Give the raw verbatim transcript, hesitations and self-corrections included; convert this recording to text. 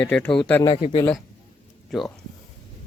હેઠો ઉતાર નાખી પહેલાં. જો.